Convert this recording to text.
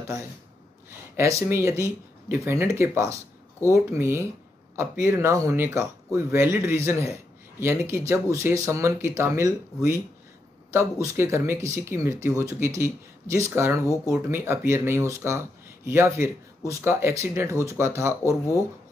है। ऐसे में यदि डिफेंडेंट के पास कोर्ट में अपीयर ना होने का कोई वैलिड रीज़न है, यानी कि जब उसे सम्मन की तामील हुई तब उसके घर में किसी की मृत्यु हो चुकी थी जिस कारण वो कोर्ट में अपीयर नहीं हो सका, या फिर उसका एक्सीडेंट हो चुका था और वो।